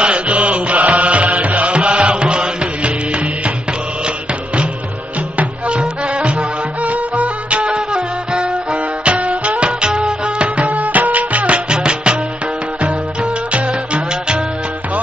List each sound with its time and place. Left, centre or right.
0.0 s mantra: right
5.7 s music: right
10.6 s music: right